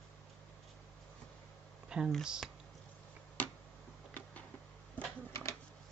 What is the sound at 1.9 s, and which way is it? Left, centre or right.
Speech, centre.